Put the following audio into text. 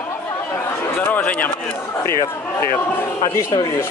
Здорово, Женя. Привет, привет. Отлично выглядишь.